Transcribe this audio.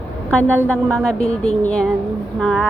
Kanal ng mga building yan. Mga